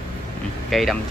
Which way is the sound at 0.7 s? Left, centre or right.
Centre.